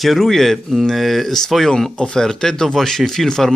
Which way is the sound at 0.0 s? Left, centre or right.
Centre.